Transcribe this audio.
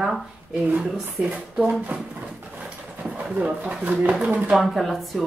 E il rossetto, io l'ho fatto vedere pure un po' anche all'azione.